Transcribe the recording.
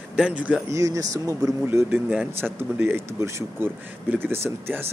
Dan juga ianya semua bermula dengan satu benda, iaitu bersyukur. Bila kita sentiasa